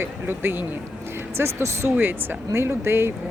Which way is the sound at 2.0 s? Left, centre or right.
Right.